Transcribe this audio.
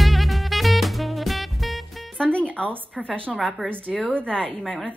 Something else professional wrappers do that you might want to